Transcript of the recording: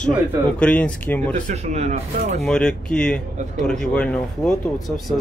Ну, Українські это все, что, наверное, осталось. Моряки торгівельного флоту, це все.